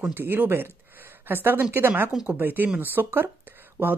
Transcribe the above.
يكون تقيل وبارد. هستخدم كده معاكم كوبايتين من السكر.